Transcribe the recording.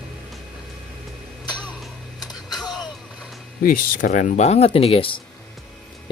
Wih, keren banget ini guys.